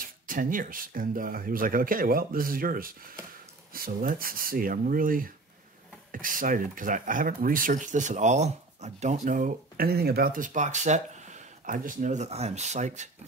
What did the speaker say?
10 years. And he was like, okay, well, this is yours. So let's see. I'm really excited because I haven't researched this at all. I don't know anything about this box set. I just know that I am psyched.